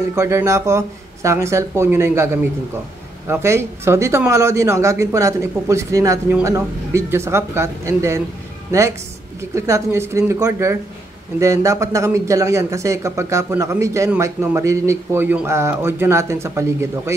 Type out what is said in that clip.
Recorder na ako sa aking cellphone, yun na yung gagamitin ko. Okay? So dito mga lodi, no, ang gagawin po natin, ipo-full screen natin yung video sa CapCut, and then next, i-click natin yung screen recorder, and then dapat naka-media lang yan kasi kapag ka po naka-media and mic, no, maririnig po yung audio natin sa paligid, okay?